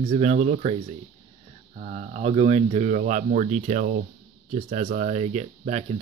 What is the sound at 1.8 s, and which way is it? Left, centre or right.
Speech, right.